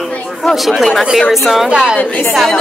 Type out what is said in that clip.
Oh, she played my favorite song.